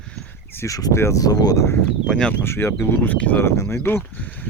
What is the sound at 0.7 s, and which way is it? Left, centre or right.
Speech, left.